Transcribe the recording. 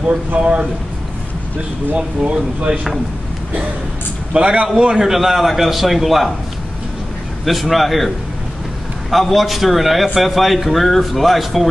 Worked hard. This is a wonderful organization. But I got one here tonight I got to single out. This one right here. I've watched her in her FFA career for the last 4